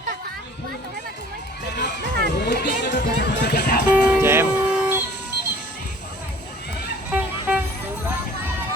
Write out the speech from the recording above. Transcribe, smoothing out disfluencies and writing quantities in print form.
เจมส์